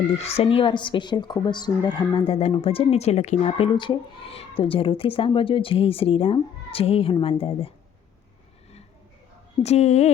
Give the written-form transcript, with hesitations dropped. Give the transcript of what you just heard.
શનિવાર સ્પેશિયલ ખૂબ જ સુંદર હનુમાન દાદાનું ભજન નીચે લખીને આપેલું છે, તો જરૂરથી સાંભળજો. જય શ્રી રામ, જય હનુમાન દાદા. જે.